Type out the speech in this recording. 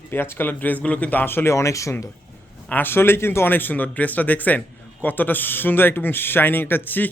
পেঁয়াজ কালার ড্রেসগুলো কিন্তু আসলে অনেক সুন্দর, আসলেই কিন্তু অনেক সুন্দর। ড্রেসটা দেখছেন কতটা সুন্দর, একটু শাইনিং একটা।